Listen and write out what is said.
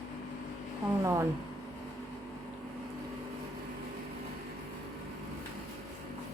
ห้องนอน